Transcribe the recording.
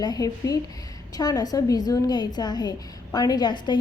हे पीठ छान असं भिजवून घ्यायचं आहे. पाणी जास्तही.